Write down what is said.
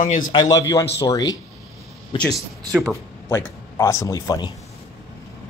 Is I Love You, I'm Sorry, which is super, like, awesomely funny.